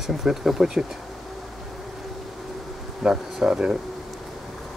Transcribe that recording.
Un puiet căpăcit. Dacă s-are.